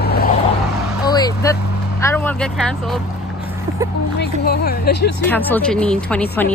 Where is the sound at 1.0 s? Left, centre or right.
Centre.